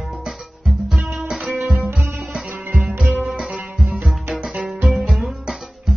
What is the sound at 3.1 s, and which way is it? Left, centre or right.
Music, right.